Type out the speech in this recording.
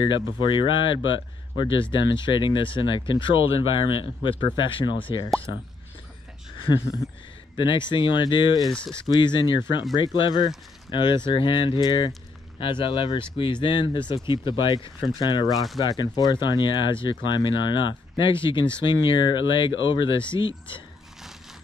Up before you ride, but we're just demonstrating this in a controlled environment with professionals here. So the next thing you want to do is squeeze in your front brake lever. Notice her hand here has that lever squeezed in. This will keep the bike from trying to rock back and forth on you as you're climbing on and off. Next, you can swing your leg over the seat.